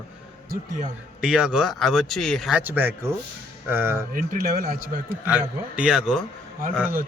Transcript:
Tiago. Tiago. అవి వచ్చి hatch back. Entry level hatchback Tiago. Tiago. Altroz.